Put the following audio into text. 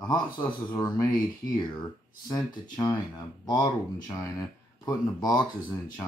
The hot sauces are made here, sent to China, bottled in China, put in the boxes in China.